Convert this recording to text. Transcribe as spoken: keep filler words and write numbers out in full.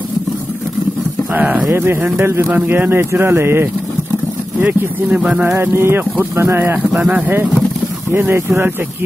हाँ, ये भी हैंडल भी बन गया, नेचुरल है ये। ये किसी ने बनाया नहीं, ये खुद बनाया बना है। ये नेचुरल चक्की।